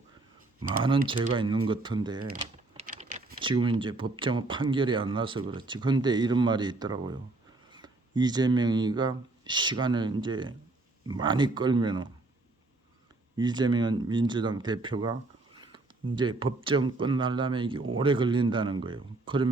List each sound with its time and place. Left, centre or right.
1.0 s speech: centre
2.2 s speech: right
13.3 s speech: centre
15.6 s a sound: centre
16.6 s speech: centre